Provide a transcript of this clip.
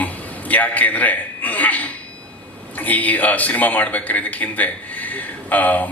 ಯಾಕೆ ಅಂದರೆ ಈ ಸಿನಿಮಾ ಮಾಡ್ಬೇಕಾದ್ರೆ ಇದಕ್ಕೆ ಹಿಂದೆ.